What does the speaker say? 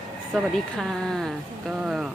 สวัสดีค่ะ ก็